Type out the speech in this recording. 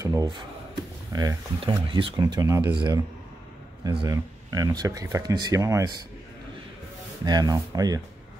Novo. É, não tem um risco, não tem nada, é zero. É zero. É, não sei porque tá aqui em cima, mas... É, não, olha.